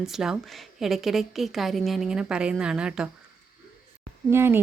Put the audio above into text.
മനസ്സിലാവും. ഇടയ്ക്കിടയ്ക്ക് ഈ കാര്യം ഞാനിങ്ങനെ പറയുന്നതാണ് കേട്ടോ. ഞാൻ.